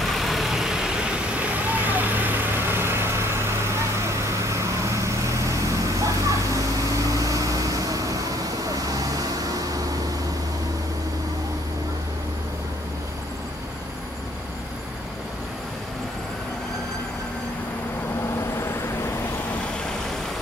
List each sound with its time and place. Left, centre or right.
0.0 s vehicle: centre; by 9.9 s right